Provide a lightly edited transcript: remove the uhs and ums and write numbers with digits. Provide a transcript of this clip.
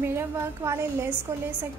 Mirror work वाले less को ले सकते।